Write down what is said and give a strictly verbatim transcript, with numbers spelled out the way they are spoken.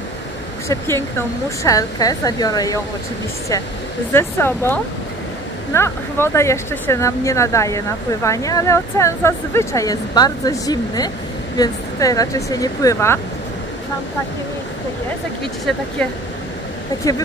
Przepiękną muszelkę, zabiorę ją oczywiście ze sobą. No, woda jeszcze się nam nie nadaje na pływanie, ale ocean zazwyczaj jest bardzo zimny, więc tutaj raczej się nie pływa. Tam takie miejsce jest, jak widzicie, takie, takie.